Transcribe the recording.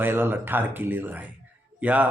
बैलाला ठार केलेलं आहे. या.